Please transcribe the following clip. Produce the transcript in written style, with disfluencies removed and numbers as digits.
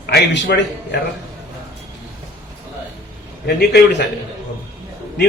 ಹಾಗೆ ವಿಶ್ ಮಾಡಿ ಯಾರ. ನೀವು ಕೈ ಬಿಡಿ ಸರ್ ನೀವು.